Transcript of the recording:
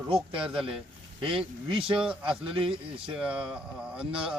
रोग तयार झाले. हे विष असलेली अन्न.